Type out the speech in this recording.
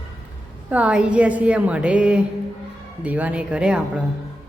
તો આવી ગયા છીએ મઢે, દીવાને કરે આપણે.